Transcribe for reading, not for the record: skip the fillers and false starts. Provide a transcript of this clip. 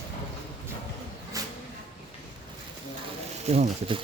เดี๋ยวเราก็สิไป